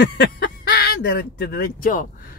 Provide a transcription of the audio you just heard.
Diretso, diretso.